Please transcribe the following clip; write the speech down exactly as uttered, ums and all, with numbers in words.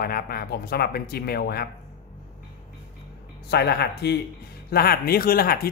นะครับอ่าผมสมัครเป็น Gmail นะครับ ใส่รหัสที่รหัสนี้คือรหัสที่